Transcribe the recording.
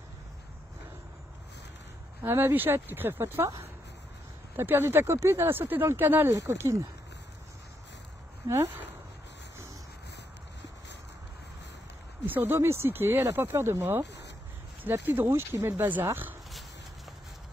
Ah ma bichette, tu crèves pas de faim? T'as perdu ta copine, elle a sauté dans le canal, la coquine. Hein? Ils sont domestiqués, elle a pas peur de moi. C'est la petite rouge qui met le bazar.